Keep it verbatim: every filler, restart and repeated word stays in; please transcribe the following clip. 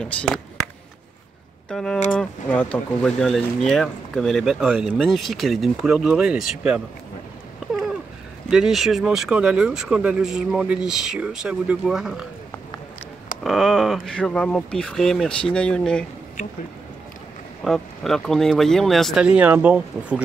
Merci. Tadam. Alors, attends qu'on voit bien la lumière, comme elle est belle. Oh, elle est magnifique, elle est d'une couleur dorée, elle est superbe. Oh, délicieusement scandaleux, scandaleusement délicieux, ça vous de voir. Oh, je vais m'empiffrer, merci Nayoné. Hop, alors qu'on est, vous voyez, on est installé à un banc. Il faut que